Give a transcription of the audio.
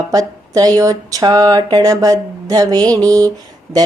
तापत्रयोच्चाटनबद्धवेणी।